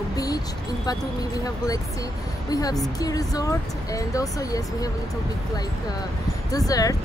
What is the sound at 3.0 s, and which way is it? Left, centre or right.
Speech, centre.